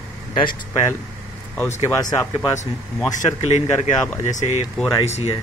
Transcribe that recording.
Dust पहल, और उसके बाद से आपके पास मॉइस्चर क्लीन करके आप, जैसे ये कोर आईसी है।